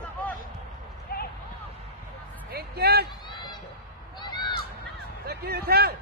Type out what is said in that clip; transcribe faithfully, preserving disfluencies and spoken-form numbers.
Enkelt! Det er ikke ut her!